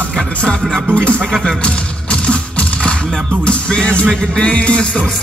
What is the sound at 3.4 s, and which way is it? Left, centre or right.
Music, left.